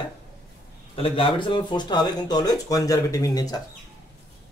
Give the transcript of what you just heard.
তাহলে গ্র্যাভিটেশনাল ফোর্সটা হবে কিন্তু always conservative in nature.